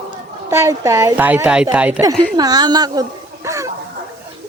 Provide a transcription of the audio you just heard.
তাই তাই। তাই তাই তাই তাই। না না।